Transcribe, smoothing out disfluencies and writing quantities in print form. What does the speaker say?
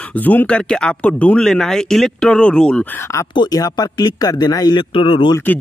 Zoom करके आपको ढूंढ लेना है इलेक्टोरल रोल। आपको यहाँ पर क्लिक कर देना है इलेक्टोरल रोल की।